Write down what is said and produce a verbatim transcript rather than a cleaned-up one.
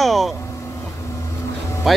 วไป